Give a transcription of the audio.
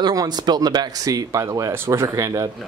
Another one spilt in the back seat, by the way, I swear to Granddad. No.